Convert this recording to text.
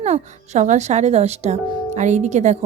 সকাল 10:30। আর এইদিকে দেখো।